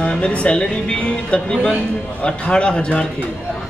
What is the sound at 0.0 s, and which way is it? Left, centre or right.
A man's voice, centre.